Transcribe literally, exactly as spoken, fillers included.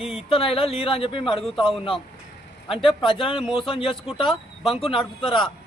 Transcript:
ఈ ఇత్తనైలా లీరా అని చెప్పి మేము అడుగుతా ఉన్నాం. అంటే ప్రజలను మోసం చేసుకుంటా బంకు నడుపుతారా?